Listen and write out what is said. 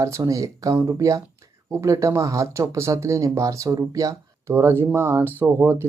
1251 રૂપિયા, ઉપલેટામાં 750થી લઈને 1200 રૂપિયા, ધોરાજીમાં 816થી.